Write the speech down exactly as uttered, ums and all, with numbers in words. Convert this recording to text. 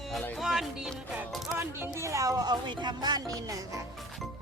อะไร ก้อนดินค่ะ ก้อนดินที่เราเอาไปทำบ้านดินนะคะ